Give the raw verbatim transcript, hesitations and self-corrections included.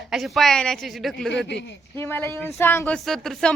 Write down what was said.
अशी पायाने अशी अशी ढकलत होती. ही मला येऊन सांगोस तर.